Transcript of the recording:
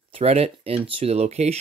Thread it into the location.